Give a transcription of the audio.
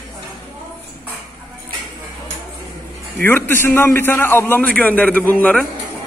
Yurt dışından bir tane ablamız gönderdi bunları.